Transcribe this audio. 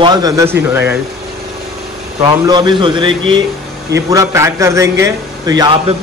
बहुत गंदा सीन हो रहा है गाइस। तो हम लोग अभी सोच रहे हैं कि ये पूरा पैक कर देंगे, तो यहाँ पे।